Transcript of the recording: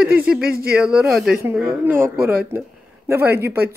Ты себе сделала, радость моя. Ну, аккуратно. Давай, иди.